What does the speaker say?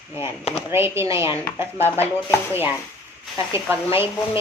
Ayan, ready na yan. Tapos babalutin ko yan. Kasi pag may bumili,